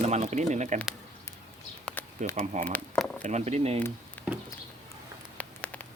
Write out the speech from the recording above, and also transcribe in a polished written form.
น้ำมันลงไปนิดนึงแล้วกัน เพื่อความหอมครับใส่น้ำมันไปนิดนึง